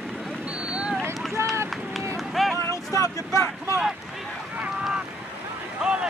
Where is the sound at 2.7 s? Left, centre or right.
Left.